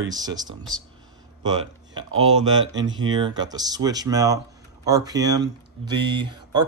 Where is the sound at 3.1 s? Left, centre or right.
Centre.